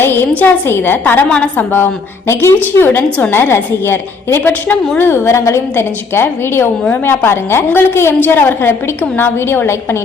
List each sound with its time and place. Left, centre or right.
0.0 s a woman's voice: left
1.3 s a woman's voice: centre
1.7 s a woman's voice: left